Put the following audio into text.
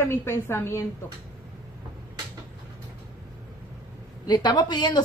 Mis pensamientos. Le estamos pidiendo,